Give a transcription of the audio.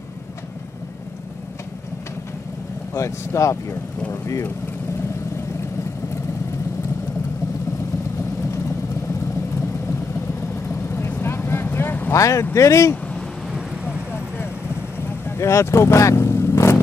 Let's stop here for a view. Stop back there? Did he? Yeah, let's go back.